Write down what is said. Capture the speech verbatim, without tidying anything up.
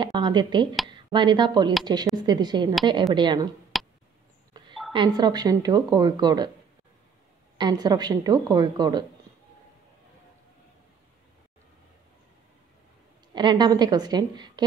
ആദ്യത്തെ വനിതാ police station സ്ഥിതി ചെയ്യുന്നത് എവിടെയാണ്? Answer option two Kozhikode. Answer option two Kozhikode. രണ്ടാമത്തെ ക്വസ്റ്റ്യൻ.